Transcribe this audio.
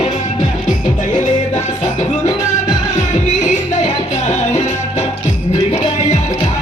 దయలేదా సద్గురునాథ, నీ దయ కాయరాదా, మీ దయ.